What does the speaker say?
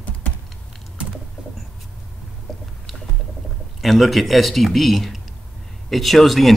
And look at SDB, it shows the